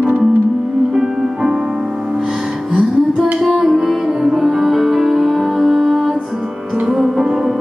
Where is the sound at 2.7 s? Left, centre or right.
Right.